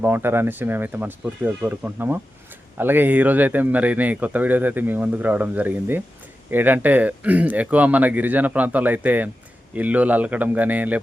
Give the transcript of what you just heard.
బాగుంటారనేసి మేమైతే మనస్ఫూర్తిగా కోరుకుంటున్నాము. అలాగే ఈరోజు అయితే మరి కొత్త వీడియోస్ అయితే మీ ముందుకు రావడం జరిగింది. ఏంటంటే ఎక్కువ మన గిరిజన ప్రాంతంలో అయితే ఇల్లు అలకడం కానీ, లేకపోతే.